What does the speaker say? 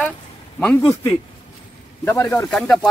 மங்குஸ்தி இந்த மாதிரி ஒரு கண்ட.